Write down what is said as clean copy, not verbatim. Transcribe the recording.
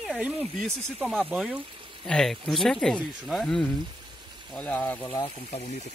É imundície se tomar banho. É, com certeza. Com lixo, né? Uhum. Olha a água lá, como tá bonita.